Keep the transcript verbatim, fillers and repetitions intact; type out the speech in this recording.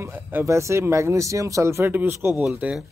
वैसे magnesium sulphate भी उसको बोलते हैं।